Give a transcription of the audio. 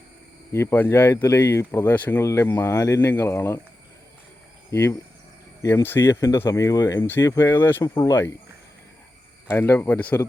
ഈ പഞ്ചായത്തിലെ ഈ പ്രദേശങ്ങളിലെ മാലിന്യങ്ങളാണ് ഈ MCFന്റെ സമീപം. MCF ഏകദേശം ഫുള്ളായി. അതിന്റെ പരിസരത്ത്.